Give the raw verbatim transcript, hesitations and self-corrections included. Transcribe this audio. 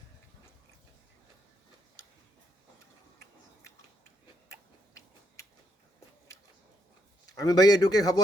আমি ভাই এটুকে খাবো।